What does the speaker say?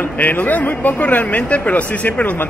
Nos vemos muy poco realmente, pero sí siempre nos mantenemos.